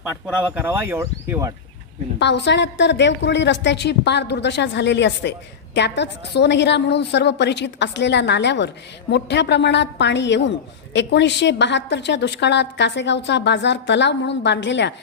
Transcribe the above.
पाठपुरावा करावा ही वाट विनंती. पावसाळ्यात तर देवकुरुळी रस्त्याची पार दुर्दशा झालेली असते. त्यातच सोनहिरा म्हणून सर्व परिचित असलेल्या नाल्यावर मोठ्या प्रमाणात पाणी येऊन 1972च्या दुष्काळात कासेगावचा बाजार तलाव म्हणून बांधलेल्या.